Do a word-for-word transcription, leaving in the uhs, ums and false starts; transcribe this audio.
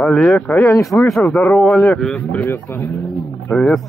Олег, а я не слышал. Здорово, Олег. Привет, привет, Саня. Привет.